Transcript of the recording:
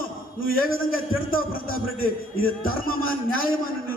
నువ్వు ఏ విధంగా తిడతావు ప్రతాప్ రెడ్డి? ఇది ధర్మమా న్యాయమా అని నేను